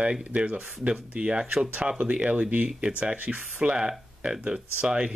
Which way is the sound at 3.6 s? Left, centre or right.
Centre.